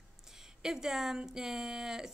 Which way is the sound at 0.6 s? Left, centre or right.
Centre.